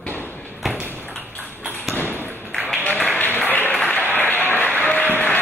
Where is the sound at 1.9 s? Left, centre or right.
Left.